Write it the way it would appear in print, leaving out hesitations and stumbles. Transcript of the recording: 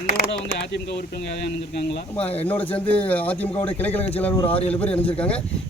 உங்களோட வந்து அதிமுக உறுப்பினர்கள் யாரையும் இணைஞ்சிருக்காங்களா? ஆமாம், என்னோட சேர்ந்து அதிமுகவோட கிளைக்கழக செயலாளர் ஒரு 6-7 பேர் இணைஞ்சிருக்காங்க.